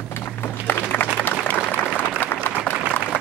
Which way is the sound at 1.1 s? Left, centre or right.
Left.